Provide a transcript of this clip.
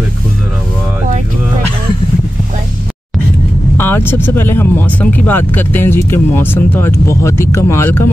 देखो जरा, वाह जी वाह। आज सबसे पहले हम मौसम की बात करते हैं जी कि मौसम तो आज बहुत ही कमाल का।